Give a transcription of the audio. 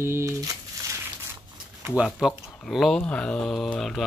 Dua box low atau dua.